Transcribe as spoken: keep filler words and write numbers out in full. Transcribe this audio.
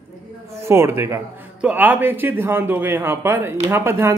Four देगा। तो आप एक चीज ध्यान दोगे यहाँ पर, यहाँ पर ध्यान।